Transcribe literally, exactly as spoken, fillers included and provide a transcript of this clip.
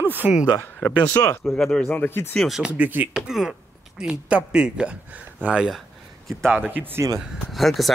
No fundo, ó. Já pensou? Escorregadorzão daqui de cima. Deixa eu subir aqui. Eita, pega. Aí, ó. Que tal? Daqui de cima. Arranca essa